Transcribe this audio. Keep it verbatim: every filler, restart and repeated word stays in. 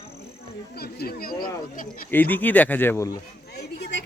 এইদিকেই দেখা যায় বললো।